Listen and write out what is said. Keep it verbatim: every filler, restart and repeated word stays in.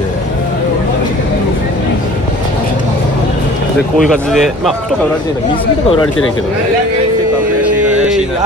でこういう感じで、まあ服とか売られてるんだ、水着とか売られてるんやけどね。結構怪しいな、怪しいな。